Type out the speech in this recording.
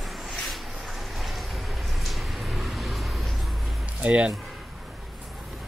Ayan.